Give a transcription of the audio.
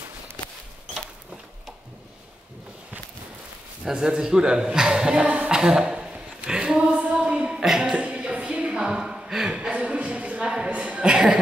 Das hört sich gut an. Ja. Oh, sorry. Ich weiß nicht, wie ich auf 4 kam. Also gut, ich habe die 3 vergessen.